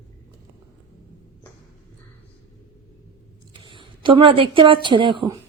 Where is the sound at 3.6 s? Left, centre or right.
Centre.